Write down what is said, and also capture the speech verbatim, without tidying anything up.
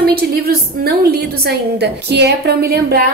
Livros não lidos ainda, que é pra eu me lembrar.